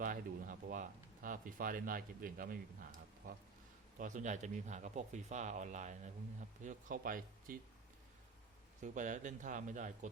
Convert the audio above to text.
ให้ดูนะครับ เพราะว่าถ้าฟีฟ่าเล่นได้เกมอื่นก็ไม่มีปัญหาครับ เพราะ ตัวส่วนใหญ่จะมีปัญหากับพวกฟีฟ่าออนไลน์นะพวกนี้ครับเพื่อเข้าไปที่ ซื้อไปแล้วเล่นท่าไม่ได้กด